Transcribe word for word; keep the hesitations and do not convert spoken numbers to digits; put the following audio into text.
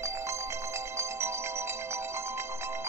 (no speech)